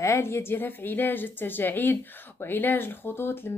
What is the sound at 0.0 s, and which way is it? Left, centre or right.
A woman's voice, left.